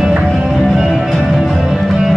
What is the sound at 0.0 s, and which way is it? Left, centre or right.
Music, centre.